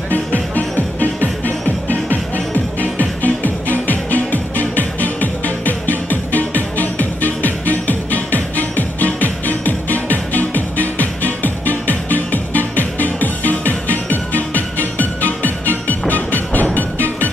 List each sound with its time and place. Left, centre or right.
0.1 s music: left